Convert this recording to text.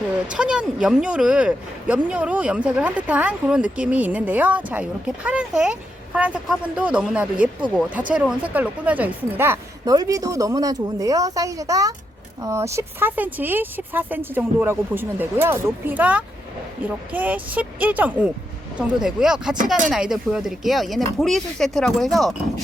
그 천연 염료로 염색을 한 듯한 그런 느낌이 있는데요. 자, 이렇게 파란색 화분도 너무나도 예쁘고 다채로운 색깔로 꾸며져 있습니다. 넓이도 너무나 좋은데요. 사이즈가 14cm 정도라고 보시면 되고요. 높이가 이렇게 11.5 정도 되고요. 같이 가는 아이들 보여드릴게요. 얘는 보리수 세트라고 해서